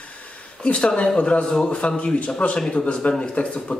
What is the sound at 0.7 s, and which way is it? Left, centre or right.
Speech, left.